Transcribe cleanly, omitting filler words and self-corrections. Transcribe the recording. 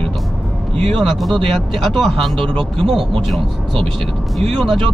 るというようなことでやって、あとはハンドルロックももちろん装備しているというような状